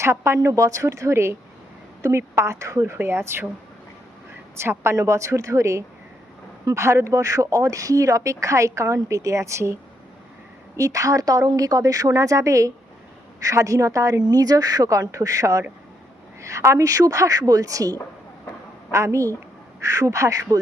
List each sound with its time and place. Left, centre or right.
0.0 s a woman's voice: right
4.5 s speech: right
10.8 s speech: right
14.3 s a woman's voice: right
18.9 s a woman's voice: right